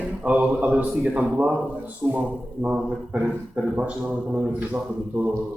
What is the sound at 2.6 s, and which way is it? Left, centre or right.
Speech, centre.